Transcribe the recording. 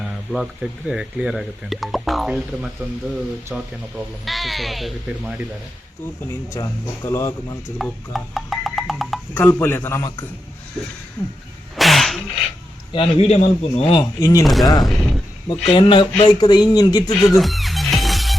Block ತೆಗೆದ್ರೆ clear ಆಗುತ್ತೆ ಅಂತ ಹೇಳಿ. ಫಿಲ್ಟ್ರ್ ಮತ್ತೊಂದು ಚಾಕ್ ಏನೋ ಪ್ರಾಬ್ಲಮ್ ಇತ್ತು, ಸೊ ಅದು ರಿಪೇರ್ ಮಾಡಿದ್ದಾರೆ. ತೂಪು ನಿಂಚ ಬೊಕ್ಕ ಲಾಗ್ ಮಲ್ತದ ಬೊಕ್ಕ ಕಲ್ಪೊಲಿ ಆತ ನಮಕ್. ಯಾನು ವೀಡಿಯೋ ಮಲ್ಪುನು ಇಂಜಿನ್ದ ಬೊಕ್ಕ ಎನ್ನ ಬೈಕದ ಇಂಜಿನ್ ಗಿತ್ತದ.